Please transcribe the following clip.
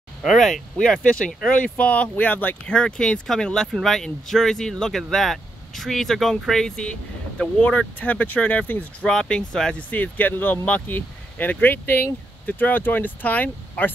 All right, we are fishing early fall. We have like hurricanes coming left and right in Jersey. Look at that. Trees are going crazy. The water temperature and everything is dropping. So as you see, it's getting a little mucky. And a great thing to throw out during this time are